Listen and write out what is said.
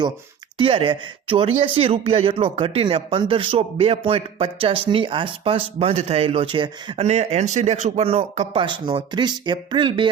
ત્યારે 84 રૂપિયા જેટલો ઘટીને 1502.50ની આસપાસ બંધ થયેલો છે. અને એનસીડેક્સ ઉપરનો કપાસનો 30 એપ્રિલ બે